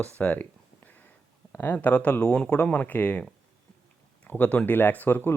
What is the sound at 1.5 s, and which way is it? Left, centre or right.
Speech, left.